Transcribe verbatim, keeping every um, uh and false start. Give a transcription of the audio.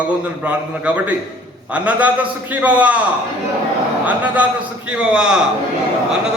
భగవంతుని ప్రార్థన. కాబట్టి అన్నదాత సుఖీభవ, అన్నదాత సుఖీభవ, అన్నదాత.